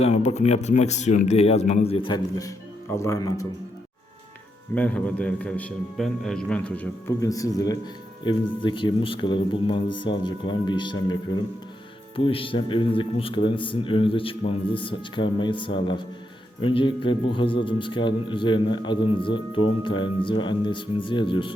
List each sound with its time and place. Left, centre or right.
0.0 s speech: left
4.7 s a man's voice: centre
12.1 s speech: left